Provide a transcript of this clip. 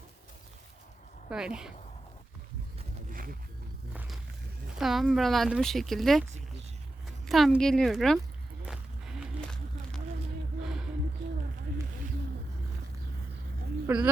Böyle. Tamam, buralarda bu şekilde. Tam geliyorum. Burada da